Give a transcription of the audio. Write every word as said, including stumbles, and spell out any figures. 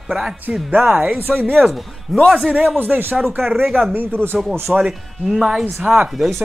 Pra te dar, é isso aí mesmo. Nós iremos deixar o carregamento do seu console mais rápido, é isso.